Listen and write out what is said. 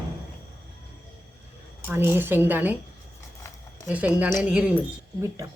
आणि हे शेंगदाणे आणि हिरवी मिरची, मीठ टाकू.